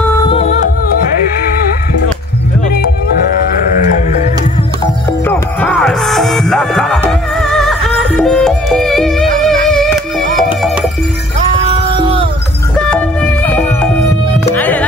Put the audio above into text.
Thomas Lakala.